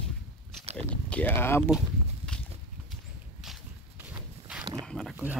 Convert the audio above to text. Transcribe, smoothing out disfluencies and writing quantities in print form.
Pé de quiabo. Maracujá.